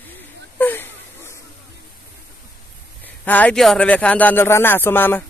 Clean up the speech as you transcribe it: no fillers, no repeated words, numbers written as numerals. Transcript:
Ay, Dios, Rebeca anda dando el ranazo, mamá.